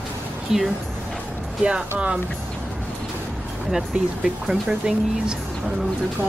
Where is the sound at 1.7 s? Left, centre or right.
Right.